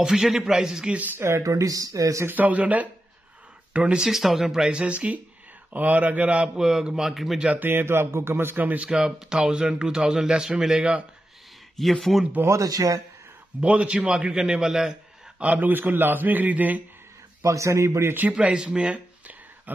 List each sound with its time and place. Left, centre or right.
0.0 s speech: centre
0.9 s speech: right
1.4 s speech: right
2.2 s a man's voice: right
4.1 s a man's voice: centre
7.4 s speech: right
8.6 s a man's voice: right
8.9 s speech: centre
11.7 s speech: centre
12.4 s speech: right
13.6 s speech: right
15.4 s a man's voice: right
17.4 s speech: right
18.3 s speech: centre